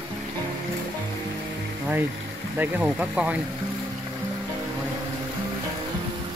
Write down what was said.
Đây, đây cái hồ cá koi này.